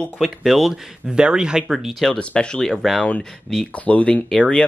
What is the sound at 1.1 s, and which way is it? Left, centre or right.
Speech, centre.